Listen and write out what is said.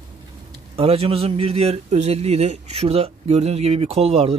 Aracımızın bir diğer özelliği de şurada gördüğünüz gibi bir kol vardır.